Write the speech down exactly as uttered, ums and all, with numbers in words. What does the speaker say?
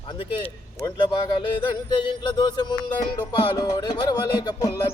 అందుకే ఒంట్లో బాగా లేదంటే ఇంట్లో దోశ ముందండు పాలోడే వరవలేక పుల్ల.